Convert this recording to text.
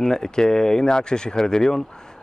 Και είναι άξιοι συγχαρητηρίων.